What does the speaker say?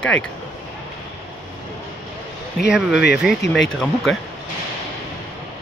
Kijk, hier hebben we weer 14 meter aan boeken.